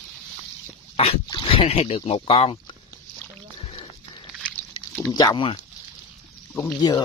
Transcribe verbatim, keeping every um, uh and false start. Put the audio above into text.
À, cái này được một con. Cũng trọng à, cũng vừa.